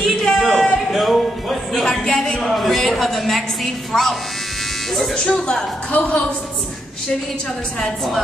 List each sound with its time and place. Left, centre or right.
0.0 s music: centre
2.4 s a woman's voice: centre; by 6.1 s left
7.8 s a woman's voice: centre